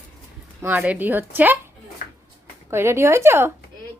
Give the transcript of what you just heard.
মা রেডি হচ্ছে। কই রেডি হয়েছো?